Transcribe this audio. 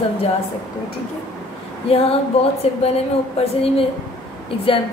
समझा सकते हो, ठीक है। यहाँ बहुत सिंपल है, मैं ऊपर से नहीं, मैं एग्जाम्पल।